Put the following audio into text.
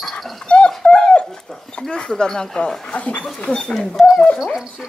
ルースがなんか引っ越すんでしょ。